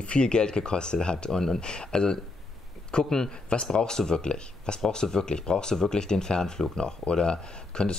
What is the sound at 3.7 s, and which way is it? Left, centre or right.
Speech, centre.